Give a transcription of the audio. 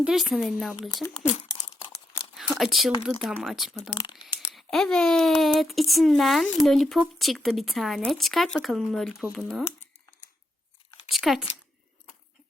İndirirsen elini ablacığım. Hı. Açıldı tam açmadan. Evet, içinden lollipop çıktı bir tane. Çıkart bakalım lollipopunu. Çıkart.